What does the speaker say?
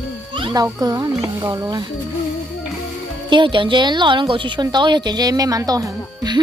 Đau cơ mình gò luôn. Thì chọn chơi lo nó gò chỉ chun tao, chọn chơi mấy món to hả?